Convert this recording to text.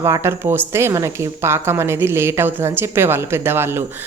Water పోస్తే మనకి పాకం అనేది లేట్ అవుతుందని చెప్పేవాళ్ళు పెద్దవాళ్ళు.